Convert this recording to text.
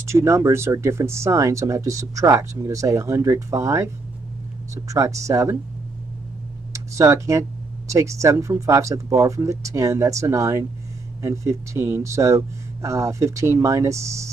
Two numbers are different signs, so I'm going to have to subtract. So I'm going to say 105, subtract 7. So I can't take 7 from 5, so I have to borrow from the 10. That's a 9 and 15. So 15 minus